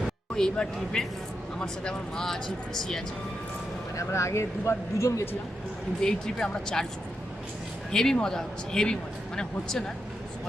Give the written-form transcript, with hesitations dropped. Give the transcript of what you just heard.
এইবার ট্রিপে আমার সাথে আমার মা আছে, পিসি আছে। মানে আমরা আগে দুবার দুজন গেছিলাম, কিন্তু এই ট্রিপে আমরা চারজন। হেভি মজা হচ্ছে, হেভি মজা, মানে হচ্ছে না।